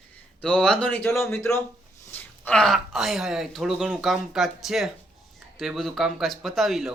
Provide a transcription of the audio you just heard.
તો વાંધો નહીં, ચલો મિત્રો, આય હાય હાય, થોડું ઘણું કામકાજ છે તો એ બધું કામકાજ પતાવી લઉં.